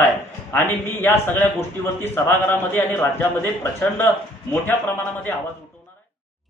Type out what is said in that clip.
आहे आणि मी या सगळ्या गोष्टीवरती सभागृहामध्ये आणि राज्यामध्ये प्रचंड मोठ्या प्रमाणामध्ये आवाज उठवणार आहे.